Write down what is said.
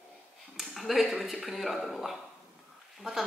А до этого типа не радовала. Вот он.